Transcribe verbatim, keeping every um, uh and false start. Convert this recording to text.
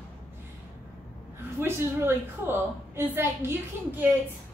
Which is really cool, is that you can get